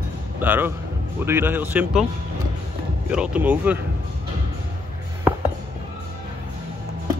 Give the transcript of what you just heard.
Daar ook. Hoe doe je dat heel simpel? Je rolt hem over.